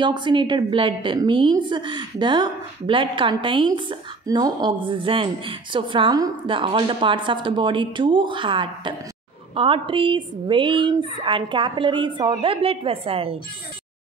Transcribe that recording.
Deoxygenated blood means the blood contains no oxygen. So from all the parts of the body to heart. Arteries, veins and capillaries are the blood vessels.